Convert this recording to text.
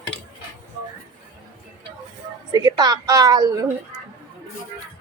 Sige, takal.